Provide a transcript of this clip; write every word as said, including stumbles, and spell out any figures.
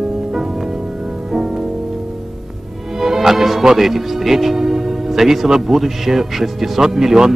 От исхода этих встреч зависело будущее шестисот миллионов.